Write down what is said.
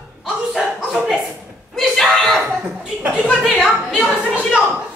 En douceur, en souplesse. Oui, chef. Du doigté, hein, mais on reste vigilant.